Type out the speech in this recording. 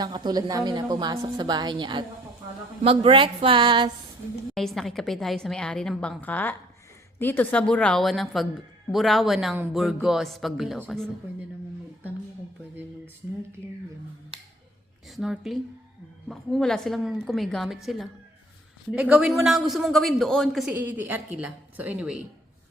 Katulad namin na pumasok sa bahay niya at mag-breakfast. Guys, nakikape tayo sa may-ari ng bangka. Dito sa Burawan ng Burgos, Pagbilao kasi. Siguro pwede naman magtanong kung pwede mag-snorkeling, gano'n. Snorkeling? Baka kung wala silang, kung may gamit sila. Eh, gawin mo na ang gusto mong gawin doon kasi i-arkila. So anyway.